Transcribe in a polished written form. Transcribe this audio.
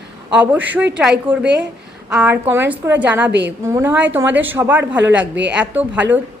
অবশ্যই ট্রাই করবে আর কমেন্টস করে জানাবে। মনে হয় তোমাদের সবার ভালো লাগবে, এত ভালো।